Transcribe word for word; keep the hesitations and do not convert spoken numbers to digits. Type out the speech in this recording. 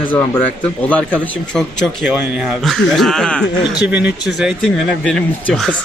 Ne zaman bıraktım? O da arkadaşım çok çok iyi oynuyor abi. iki bin üç yüz rating mi ne benim motivasyon.